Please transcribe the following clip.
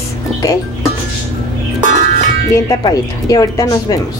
¿Ok? Bien tapadito. Y ahorita nos vemos.